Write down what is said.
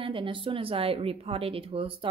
And as soon as I repot it, it will start.